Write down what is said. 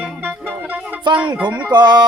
ฟังผมก่